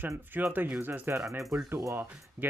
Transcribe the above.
Few of the users, they are unable to get